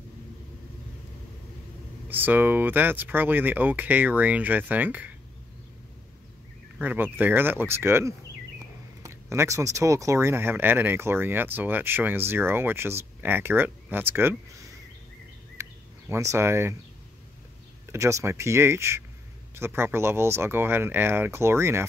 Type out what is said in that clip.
So that's probably in the okay range, I think. Right about there, that looks good. The next one's total chlorine. I haven't added any chlorine yet, so that's showing a 0, which is accurate. That's good. Once I adjust my pH to the proper levels, I'll go ahead and add chlorine.